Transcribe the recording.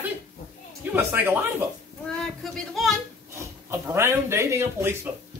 You must think a lot of us. Could be the one. A brown dating a policeman.